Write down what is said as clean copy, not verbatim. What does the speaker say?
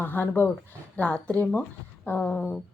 మహానుభావుడు. రాత్రేమో.